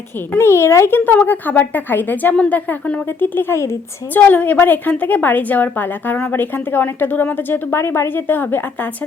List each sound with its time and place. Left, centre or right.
0.3 s a woman's voice: left